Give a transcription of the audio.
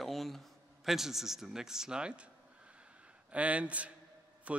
Own pension system. Next slide. And for